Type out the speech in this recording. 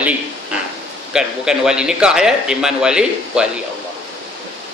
Wali. Bukan wali nikah ya, iman wali, wali Allah.